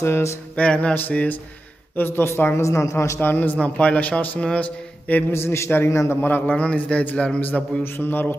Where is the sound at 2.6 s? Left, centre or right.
Left.